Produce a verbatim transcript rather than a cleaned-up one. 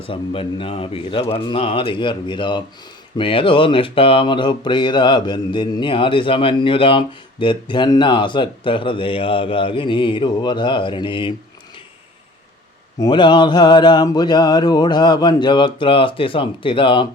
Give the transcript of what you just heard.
സമ്പന്ന പീതവർണാതിഗർവിത മേധോനിഷ്ഠാ മധുപ്രീത ബന്ധിന്യാദിസമന്യുതാം ദധ്യന്നാസക്തഹൃദയാ കാകിനീരൂപധാരിണി. മൂലാധാരാംബുജാരൂഢ പഞ്ചവക്ത്രാസ്തി സംസ്ഥിത.